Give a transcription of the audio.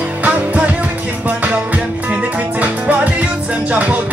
Up on the wicked, burn down them iniquity. While the youths them drop out.